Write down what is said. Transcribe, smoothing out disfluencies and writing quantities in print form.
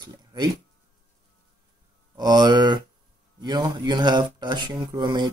लें, राइट। और you have potassium chromate.